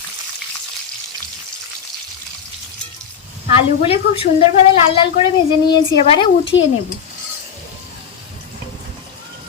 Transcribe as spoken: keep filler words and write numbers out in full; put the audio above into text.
আলুগুলি খুব সুন্দরভাবে লাল লাল করে ভেজে নিয়েছি, এবারে উঠিয়ে নেব।